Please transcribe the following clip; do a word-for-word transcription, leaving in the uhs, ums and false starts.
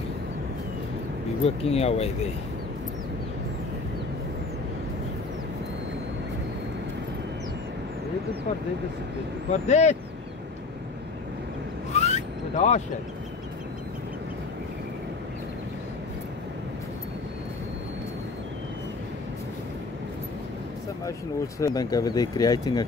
We're working our way there. Dit is Bardet, is dit. Bardet! Wat daar sy? Some ocean also bank over there creating a